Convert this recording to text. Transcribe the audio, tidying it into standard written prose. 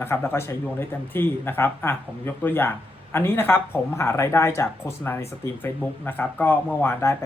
นะครับแล้วก็ใช้ดวงได้เต็มที่นะครับอ่ะผมยกตัวอย่าง อันนี้นะครับผมหารายได้จากโฆษณาใน stream Facebook นะครับก็เมื่อวานได้ไป